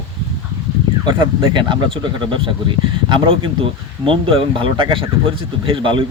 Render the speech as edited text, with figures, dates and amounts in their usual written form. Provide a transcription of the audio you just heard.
অর্থাৎ দেখেন, আমরা ছোটোখাটো ব্যবসা করি, আমরাও কিন্তু মন্দ এবং ভালো টাকার সাথে পরিচিত, বেশ ভালোই।